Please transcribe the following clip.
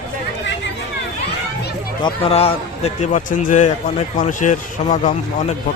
তো আপনারা দেখতে পাচ্ছেন যে অনেক মানুষের সমাগম, অনেক।